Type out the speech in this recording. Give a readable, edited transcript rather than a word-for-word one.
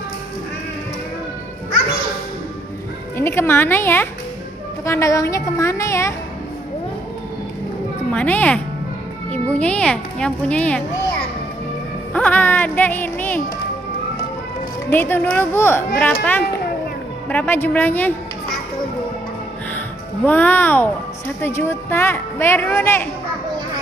Ini kemana ya? Tukang dagangnya kemana ya? Kemana ya? Ibunya ya? Yang punya ya? Oh, ada ini. Dihitung dulu, Bu. Berapa? Berapa jumlahnya? 1 juta. Wow, 1 juta. Bayar dulu, Nek.